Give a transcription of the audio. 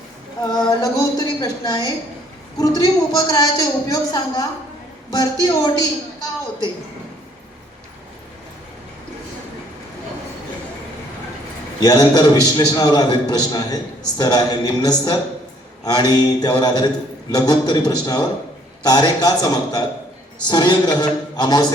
लघुउत्तरी प्रश्न आहे. कृत्रिम उपग्रहाचे उपयोग सांगा. भरती ओहोटी का होते? यानंतर विश्लेषणावर आधारित प्रश्न आहे. स्तर आहे निम्न स्तर आणि त्यावर आधारित लघुत्तरी प्रश्नावर तारे का चमकतात? सूर्यग्रहण, अमावस्या.